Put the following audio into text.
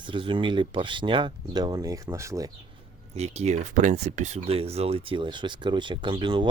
Зрозумілі поршня, де вони їх знайшли, які, в принципі, сюди залетіли. Щось, коротше, комбінували.